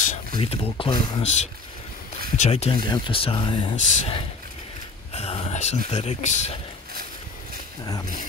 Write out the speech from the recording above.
Breathable clothes, which I tend to emphasize, synthetics.